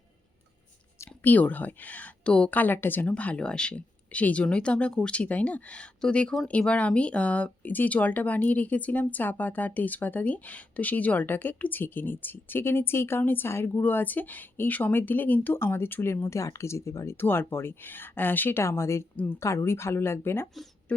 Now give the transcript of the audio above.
Pure হয়, তো কালারটা যেন ভালো আসে, সেই জন্যই তো আমরা করছি, তাই না? তো দেখুন এবার আমি যে জলটা বানিয়ে রেখেছিলাম চা পাতা আর তেজপাতা দিয়ে, তো সেই জলটাকে একটু ছেঁকে নিচ্ছি। ছেঁকে নিচ্ছি এই কারণে চায়ের গুঁড়ো আছে, এই সমেত দিলে কিন্তু আমাদের চুলের মধ্যে আটকে যেতে পারে ধোয়ার পরে, সেটা আমাদের কারোরই ভালো লাগবে না। তো।